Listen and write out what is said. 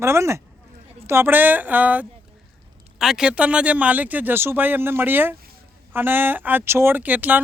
બરાબર ને? તો આપણે આ ખેતરના જે માલિક છે જસુભાઈ, એમને મળીએ અને આ છોડ કેટલા.